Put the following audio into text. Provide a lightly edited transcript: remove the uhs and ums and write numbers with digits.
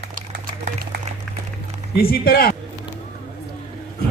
इसी तरह।